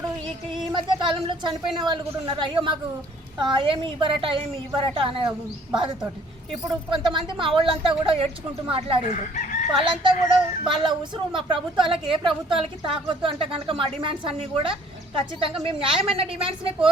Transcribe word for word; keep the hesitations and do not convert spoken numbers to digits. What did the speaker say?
ఈ ఈ మధ్య కాలంలో చనిపోయిన వాళ్ళు కూడా ఉన్నారు. అయ్యో మాకు ఆ, ఏమి ఇవ్వరట, ఏమి ఇవ్వరట అనే బాధతోటి. ఇప్పుడు కొంతమంది మా వాళ్ళంతా కూడా ఏడ్చుకుంటూ మాట్లాడిండ్రు. వాళ్ళంతా కూడా వాళ్ళ ఉసురు మా ప్రభుత్వాలకి, ఏ ప్రభుత్వాలకి తాకొద్దు అంటే కనుక మా డిమాండ్స్ అన్నీ కూడా ఖచ్చితంగా మేము న్యాయమైన డిమాండ్స్ని.